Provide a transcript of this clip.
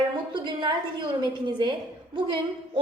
Mutlu günler diliyorum hepinize. Bugün